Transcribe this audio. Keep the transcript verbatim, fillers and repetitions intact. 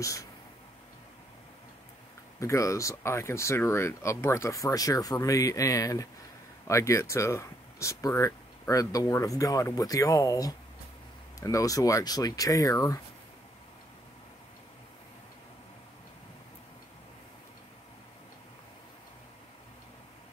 Because I consider it a breath of fresh air for me, and I get to spread the word of God with y'all and those who actually care.